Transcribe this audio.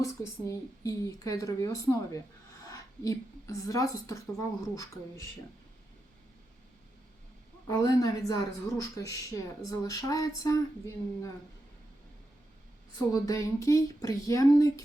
Мускусній і кедровій основі. І зразу стартував грушкою ще. Але навіть зараз грушка ще залишається, він солоденький, приємний.